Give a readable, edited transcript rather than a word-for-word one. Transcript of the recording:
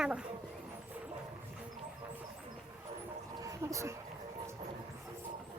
Ayan siya.